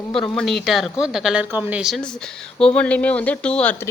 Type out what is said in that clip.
ரொம்ப ரொம்ப நீட்டாக இருக்கும். இந்த கலர் காம்பினேஷன்ஸ் ஒவ்வொன்றுலையுமே வந்து 2 or 3.